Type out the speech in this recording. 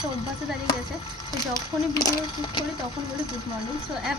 অভ্যাসে দাঁড়িয়ে গেছে, তো যখনই ভিডিও শ্যুট করি তখন বলি good morning. So.